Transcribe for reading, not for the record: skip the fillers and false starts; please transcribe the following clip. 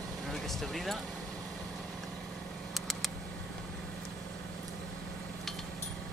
Trauré aquesta brida.